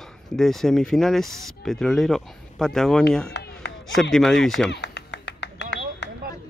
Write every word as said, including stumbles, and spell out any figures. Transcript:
De semifinales, Petrolero, Patagonia, séptima división.